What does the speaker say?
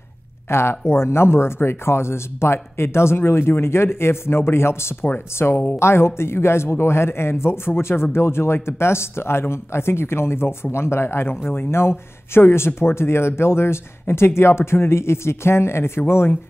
Or a number of great causes, but it doesn't really do any good if nobody helps support it. So I hope that you guys will go ahead and vote for whichever build you like the best. I think you can only vote for one, but I don't really know. Show your support to the other builders and take the opportunity, if you can and if you're willing,